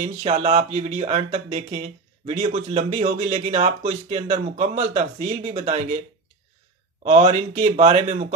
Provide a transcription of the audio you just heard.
इंशाअल्लाह आप ये वीडियो एंड तक देखें। वीडियो कुछ लंबी होगी लेकिन आपको इसके अंदर मुकम्मल तफसील भी बताएंगे और इनके बारे में।